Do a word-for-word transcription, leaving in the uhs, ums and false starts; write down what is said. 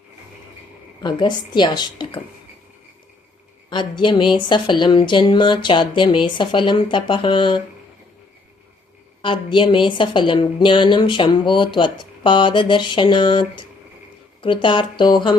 अगस्त्याष्टकम्। अद्य मे सफलं जन्म चाद्य मे सफलं तपः। अद्य मे सफलं ज्ञानं शम्भो त्वत्पाददर्शनात्। कृतार्थोऽहं।